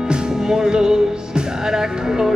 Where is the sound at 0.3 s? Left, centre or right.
Centre.